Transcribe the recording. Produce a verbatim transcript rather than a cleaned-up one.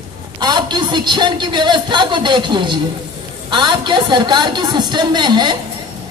आपकी शिक्षण की व्यवस्था को देख लीजिए, आप क्या सरकार की सिस्टम में है?